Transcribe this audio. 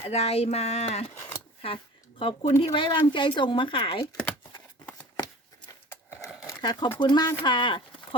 อะไรมา ค่ะ ขอบคุณที่ไว้วางใจส่งมาขาย ค่ะ ขอบคุณมากค่ะ